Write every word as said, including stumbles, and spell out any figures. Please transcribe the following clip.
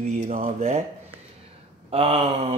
V and all that. Um.